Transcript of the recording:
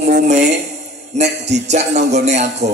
Umume nek dijak nang nggone agama.